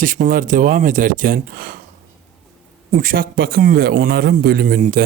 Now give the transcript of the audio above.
Çatışmalar devam ederken uçak bakım ve onarım bölümünde.